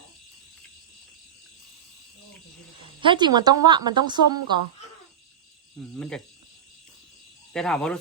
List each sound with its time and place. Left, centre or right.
3.0 s a woman's voice: centre
5.7 s speech: centre
7.5 s speech: centre